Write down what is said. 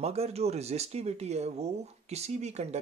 मगर जो रेजिस्टिविटी है वो किसी भी कंडक्टर।